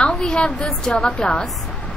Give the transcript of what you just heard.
Now we have this Java class.